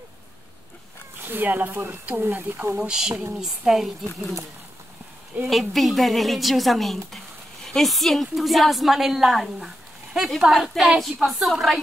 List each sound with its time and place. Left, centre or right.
1.2 s speech: right
2.8 s a woman's voice: centre
5.5 s a woman's voice: centre